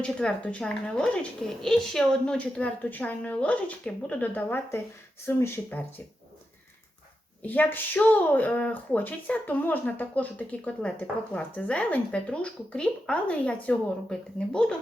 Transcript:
Четверту чайної ложечки і ще 1/4 чайної ложечки буду додавати суміші перців. Якщо хочеться, то можна також у такі котлети покласти зелень, петрушку, кріп, але я цього робити не буду.